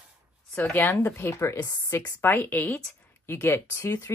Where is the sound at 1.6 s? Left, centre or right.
Left.